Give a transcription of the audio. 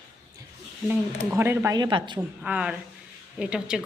মানে ঘরের বাইরে বাথরুম, আর এটা হচ্ছে।